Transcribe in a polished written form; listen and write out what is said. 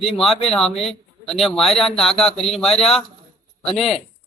મા બેન સામે અને માર્યા, નાગા કરીને માર્યા અને.